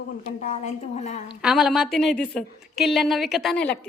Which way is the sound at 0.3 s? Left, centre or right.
Left.